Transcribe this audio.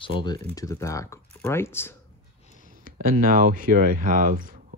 Solve it into the back right. And now here I have